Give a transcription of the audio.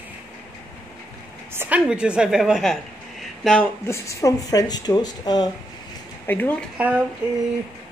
Sandwiches I've ever had. Now, this is from French Toast. I do not have a